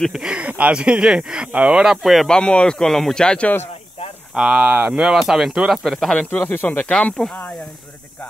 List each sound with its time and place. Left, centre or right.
0.1 s speech: centre
0.4 s speech: right
0.7 s speech: centre
1.5 s speech: right
2.2 s speech: centre
3.3 s speech: left
4.3 s speech: centre
5.9 s speech: centre
6.3 s speech: left
6.9 s speech: left